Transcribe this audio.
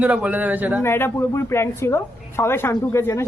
বন্ধুরা বলে দেবে সেটা। না, এটা পুরোপুরি প্র্যাঙ্ক ছিল, সবাই শান্টুকে চেনে।